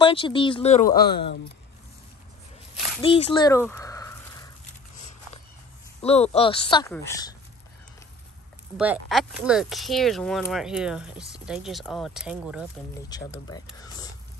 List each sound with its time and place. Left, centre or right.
0.0 s speech: centre
3.0 s a sound: centre
4.9 s walk: left
6.0 s speech: centre
8.7 s speech: centre
13.5 s speech: centre